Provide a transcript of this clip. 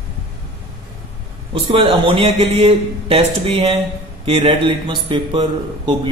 उसके बाद अमोनिया के लिए टेस्ट भी हैं कि red litmus paper को